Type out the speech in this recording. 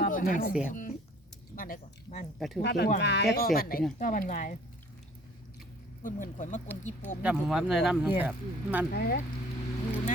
แนวแซ่บ บ้านไหนก่อน บ้าน ปลาทูเค็มแซ่บแซ่บพี่น้อง ก็บันวาย เพิ่นเหมือนข่อยมากุนญี่ปุ่น จำหัวมันเลยน้ำแบบมัน อยู่